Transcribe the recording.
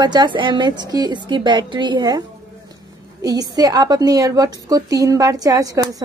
50 mAh की इसकी battery है। इससे आप अपने ईयरबड्स को 3 बार चार्ज कर सकते।